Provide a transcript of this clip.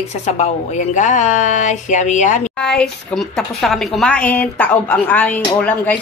Sa sabaw. Ayan guys, yummy yummy. Guys, tapos na kami kumain. Taob ang aming ulam, guys.